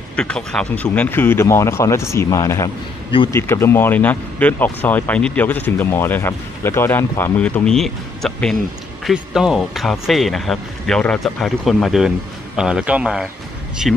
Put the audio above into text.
ตึกขาวๆสูงๆนั่นคือเดอะมอลล์นครราชสีมานะครับ อยู่ติดกับเดอะมอลล์เลยนะ เดินออกซอยไปนิดเดียวก็จะถึงเดอะมอลล์เลยครับ แล้วก็ด้านขวามือตรงนี้จะเป็นคริสตัลคาเฟ่นะครับ เดี๋ยวเราจะพาทุกคนมาเดินแล้วก็มาชิม